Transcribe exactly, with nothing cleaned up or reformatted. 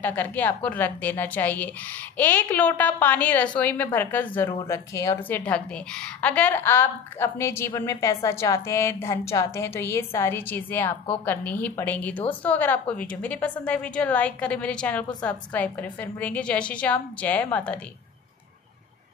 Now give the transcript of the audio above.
करके आपको रख देना चाहिए। एक लोटा पानी रसोई में भरकर ज़रूर रखें और उसे ढक दें। अगर आप अपने जीवन में पैसा चाहते हैं, धन चाहते हैं, तो ये सारी चीज़ें आपको करनी ही पड़ेंगी। दोस्तों, अगर आपको वीडियो मेरी पसंद आए, वीडियो लाइक करें, मेरे चैनल को सब्सक्राइब करें। फिर मिलेंगे। जय श्री श्याम, जय माता दी।